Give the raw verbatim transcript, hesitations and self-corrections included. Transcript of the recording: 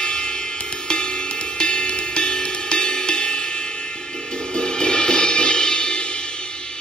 (no speech)